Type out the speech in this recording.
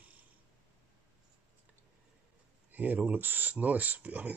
Yeah, it all looks nice. I mean,